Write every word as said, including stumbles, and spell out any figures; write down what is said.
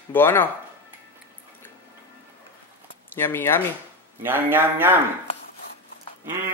Buono. Yummy, yummy. Gnam gnam gnam. Mm.